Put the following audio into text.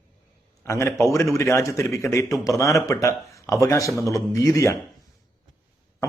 അങ്ങനെ പൗരന് ഒരു രാജ്യത്ത് ലഭിക്കേണ്ട ഏറ്റവും പ്രധാനപ്പെട്ട അവകാശം എന്നുള്ളത് നീതിയാണ്.